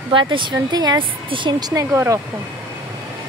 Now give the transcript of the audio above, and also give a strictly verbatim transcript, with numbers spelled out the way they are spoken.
Była to świątynia z tysięcznego roku.